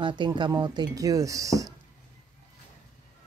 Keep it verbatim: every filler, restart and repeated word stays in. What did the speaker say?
Ating kamote juice.